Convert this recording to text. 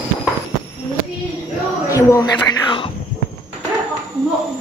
You will never know.